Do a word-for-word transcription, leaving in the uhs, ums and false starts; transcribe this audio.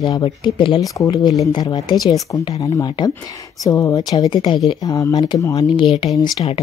కాబట్టి పిల్లలు స్కూల్కి వెళ్ళిన తర్వాతే చేసుకుంటానన్నమాట. సో చవితి తగి మనకి మార్నింగ్ ఏ టైం స్టార్ట్.